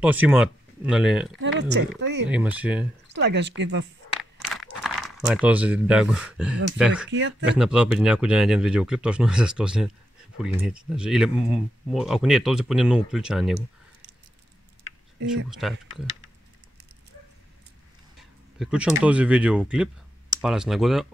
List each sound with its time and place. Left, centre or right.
0.0 s speech: centre
1.4 s speech: right
2.2 s speech: centre
3.2 s speech: right
4.6 s speech: centre
7.1 s speech: right
7.4 s speech: centre
15.6 s speech: centre
18.6 s speech: centre